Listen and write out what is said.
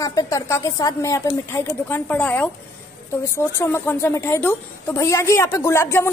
यहाँ पे तड़का के साथ मैं यहाँ पे मिठाई की दुकान पर आया हूँ, तो सोच रहा हूँ मैं कौन सा मिठाई दूँ। तो भैया जी यहाँ पे गुलाब जामुन।